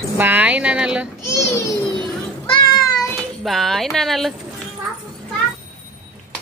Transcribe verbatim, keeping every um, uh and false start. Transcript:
Bye నాన్నలు, bye నాన్నలు.